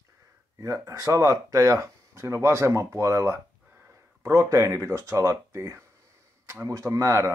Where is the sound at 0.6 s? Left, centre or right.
Right.